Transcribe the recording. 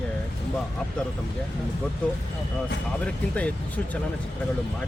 ತುಂಬ ಆಪ್ತರು ತಮಗೆ, ನಿಮ್ಗೆ ಗೊತ್ತು. 1000ಕ್ಕಿಂತ ಹೆಚ್ಚು ಚಲನಚಿತ್ರಗಳು ಮಾಡಿ.